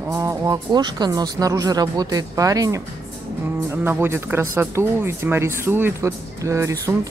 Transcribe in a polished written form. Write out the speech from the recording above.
У окошка, но снаружи работает парень, наводит красоту, видимо, рисует, вот рисунки.